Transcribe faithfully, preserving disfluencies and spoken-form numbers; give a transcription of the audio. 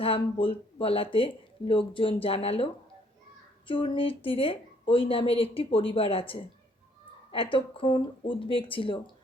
ধাম বলাতে লোকজন জানালো, চূর্ণীর তীরে ওই নামের একটি পরিবার আছে। এতক্ষণ উদ্বেগ ছিল।